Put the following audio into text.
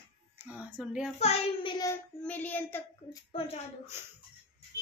हाँ सुन लिया। 5 मिलियन तक पहुंचा दो।